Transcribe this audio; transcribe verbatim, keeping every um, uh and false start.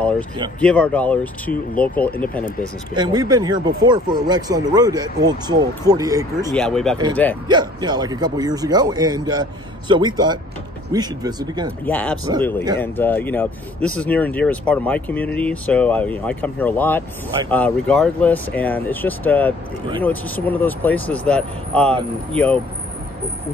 Yeah. Give our dollars to local independent business people. And we've been here before for a Rex on the Road at Old Soul forty Acres. Yeah, way back in the day. Yeah, yeah, like a couple years ago. And uh, so we thought we should visit again. Yeah, absolutely. Yeah. And, uh, you know, this is near and dear as part of my community. So, I, you know, I come here a lot, right. uh, regardless. And it's just, uh, right. you know, it's just one of those places that, um, you know,